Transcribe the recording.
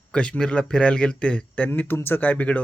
काश्मीरला फिरायला गेलते, त्यांनी तुमचं काय बिघडवलं?